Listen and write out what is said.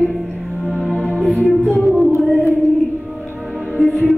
If you go away, if you